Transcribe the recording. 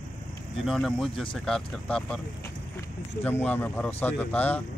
जिन्होंने मुझ जैसे कार्यकर्ता पर जमुआ में भरोसा जताया।